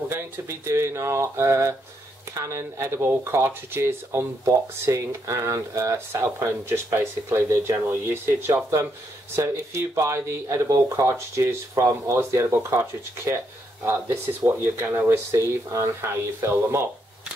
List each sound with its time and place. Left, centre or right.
0.1 s speech: right
13.8 s speech: right